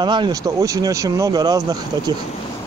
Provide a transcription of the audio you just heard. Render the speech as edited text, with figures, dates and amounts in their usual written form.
Что очень-очень много разных таких.